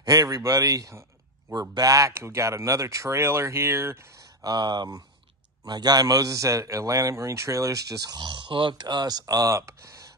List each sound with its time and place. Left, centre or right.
0.0 s a man's voice: right
1.5 s speech: right
4.2 s a man's voice: right
8.2 s speech: right